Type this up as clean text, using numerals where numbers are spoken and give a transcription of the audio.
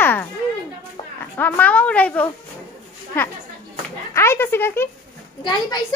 মামা উড়াইবো। হ্যাঁ আইতাছি কাকি। গাড়ি পাইছো?